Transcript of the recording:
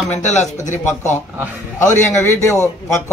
Mental ஆஸ்பத்திரி பக்கம், அவர் எங்க வீட்டு பக்கம்.